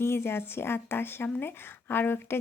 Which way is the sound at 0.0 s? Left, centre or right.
Left.